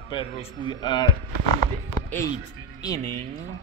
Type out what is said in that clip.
Perros, we are in the eighth inning.